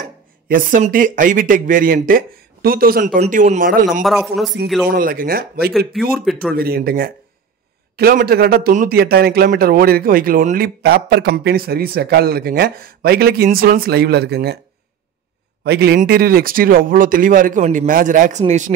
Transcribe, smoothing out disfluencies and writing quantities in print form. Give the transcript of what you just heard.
SMT i-VTEC variant, 2021 model, number of owner single owner இருக்குங்க. Vehicle pure petrol வேரியண்ட்டுங்க. Kilometre கரெக்டாக 98,000 kilometre ஓடி இருக்குது. Vehicle only paper company service ரெக்கார்டில் இருக்குங்க. வெஹிக்கிளுக்கு insurance லைவ்ல இருக்குங்க. Vehicle interior exterior அவ்வளோ தெளிவாக இருக்குது. வண்டி மேஜர் ஆக்சிடென்ட்.